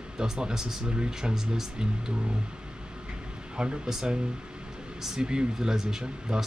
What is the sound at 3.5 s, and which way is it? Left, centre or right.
Speech, right.